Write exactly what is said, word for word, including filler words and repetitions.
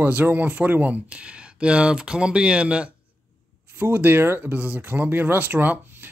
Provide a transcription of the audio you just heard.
zero one forty-one. They have Colombian food there. This is a Colombian restaurant.